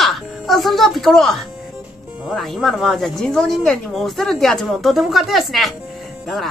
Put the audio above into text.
あ、それじゃあピッコロ。ほら、今のままじゃ人造人間にもセルってやつもとても勝てやしね。だから。